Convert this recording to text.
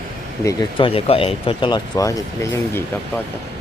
Ntim tsuag tsuag ces koj ev tsuag coj los tsuav ces thiaj li yooj yim rau koj.